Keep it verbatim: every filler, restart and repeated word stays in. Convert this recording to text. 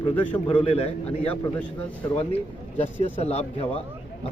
प्रदर्शन भरवलेलं आहे आणि या प्रदर्शनात सर्वांनी जास्तीत जास्त लाभ घ्यावा.